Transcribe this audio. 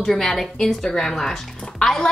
Dramatic Instagram lash. I